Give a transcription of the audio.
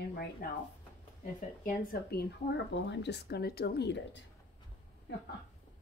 In right now. If it ends up being horrible, I'm just going to delete it.